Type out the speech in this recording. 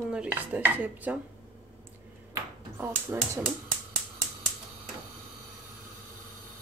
Bunları işte şey yapacağım. Altını açalım.